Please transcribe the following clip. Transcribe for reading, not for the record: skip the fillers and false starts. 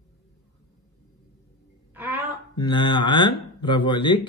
ع. نعم، برافو عليك.